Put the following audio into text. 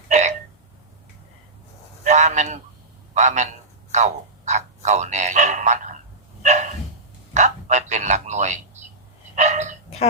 ปลก ว่าแม่นเก้าคักเก้าแน่อยู่ มันหั่นกลับไปเป็นหลักหน่วย ค่